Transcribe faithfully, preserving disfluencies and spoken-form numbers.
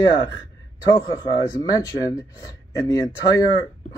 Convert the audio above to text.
Tochacha is mentioned in the entire